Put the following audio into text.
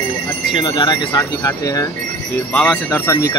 अच्छे नज़ारा के साथ दिखाते हैं, फिर बाबा से दर्शन भी।